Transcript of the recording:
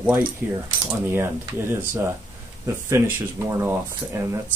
White here on the end. It is the finish is worn off, and that's